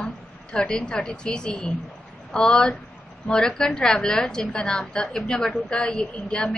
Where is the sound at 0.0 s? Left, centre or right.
Centre.